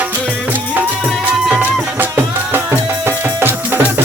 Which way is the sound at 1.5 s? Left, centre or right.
Right.